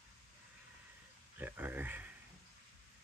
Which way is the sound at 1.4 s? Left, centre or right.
Centre.